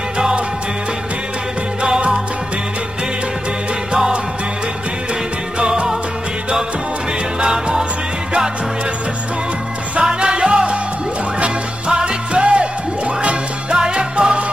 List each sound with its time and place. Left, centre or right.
5.7 s music: right
10.2 s music: right
11.9 s music: right